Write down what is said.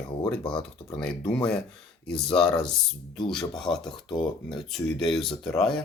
Говорить, багато хто про неї думає, і зараз дуже багато хто цю ідею затирає.